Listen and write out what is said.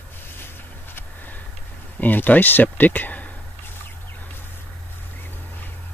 Antiseptic.